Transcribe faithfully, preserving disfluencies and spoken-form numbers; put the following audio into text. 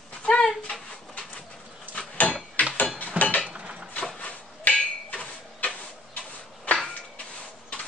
Done.